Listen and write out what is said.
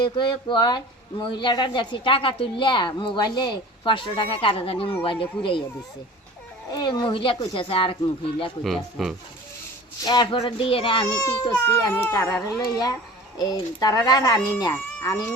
কয়ে কয় মহিলাটা দেখছি টাকা তুললা মোবাইলে 500 টাকা কারো জানি মোবাইলে পুরাইয়া দিছে। এই মহিলা কইতাছে, আরেক মহিলা কইতাছে। এরপরে দিয়ে আমি কি করছি, আমি তারারে লইয়া এই তারারা আর আনি না, আনি।